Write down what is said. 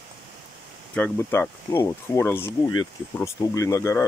Как бы так. Ну вот, хворост жгу, ветки, просто угли нагораю.